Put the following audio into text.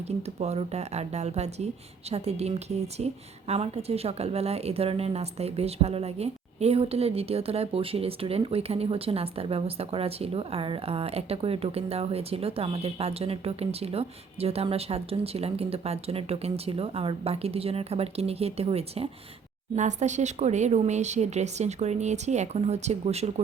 কিন্তু পরোটা আর ডাল ভাজি সাথে ডিম খেয়েছি। আমার কাছে সকালবেলা এ ধরনের নাস্তাই বেশ ভালো লাগে। এই হোটেলের দ্বিতীয় তলায় পড়শি রেস্টুরেন্ট, ওইখানে হচ্ছে নাস্তার ব্যবস্থা করা ছিল। আর একটা করে টোকেন দেওয়া হয়েছিল। তো আমাদের 5 জনের টোকেন ছিল, যেহেতু আমরা 7 জন ছিলাম কিন্তু 5 জনের টোকেন ছিল, আর বাকি দুজনের খাবার কিনে খেতে হয়েছে। নাস্তা শেষ করে রুমে এসে ড্রেস চেঞ্জ করে নিয়েছি। এখন হচ্ছে গোসল।